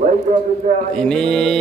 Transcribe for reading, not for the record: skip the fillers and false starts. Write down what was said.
Ini.